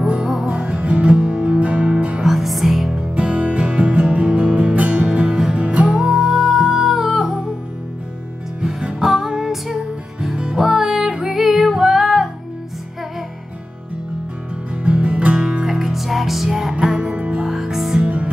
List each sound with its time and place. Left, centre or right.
0.0 s music: right
2.2 s music: centre
3.2 s music: right
5.9 s music: centre
6.8 s humming: centre
9.0 s music: centre
10.3 s music: centre
10.6 s music: centre
14.8 s music: right; by 17.1 s centre
17.1 s music: right
17.5 s music: centre
18.0 s music: right